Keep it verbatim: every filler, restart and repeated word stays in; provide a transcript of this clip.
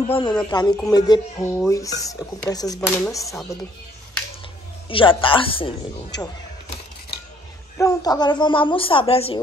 Banana pra mim comer depois. Eu comprei essas bananas sábado. Já tá assim, minha gente, ó. Pronto, agora vamos almoçar, Brasil.